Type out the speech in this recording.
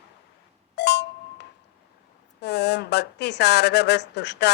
ஓம் பக்தி சாரதபஸ்துஷ்டாய.